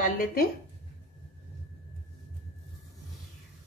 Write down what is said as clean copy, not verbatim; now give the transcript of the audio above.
डाल लेते हैं।